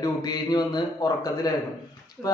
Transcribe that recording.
Duty കഴിഞ്ഞ് വന്ന് ഉറക്കത്തിലായിരുന്നു. അപ്പൊ